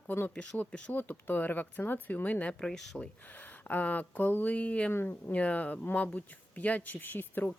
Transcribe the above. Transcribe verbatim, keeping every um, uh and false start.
Воно пішло, пішло, тобто ревакцинацію ми не пройшли. А коли, е, мабуть, в п'ять чи в шість років.